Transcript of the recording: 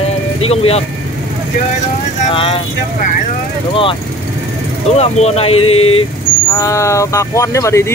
Đi công việc. Chơi thôi, ra xem vải thôi. Đúng rồi. Đúng là mùa này thì bà con nếu mà để đi.